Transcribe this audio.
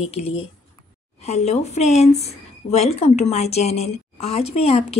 के लिए। Hello friends, welcome to my channel. आज मैं आपके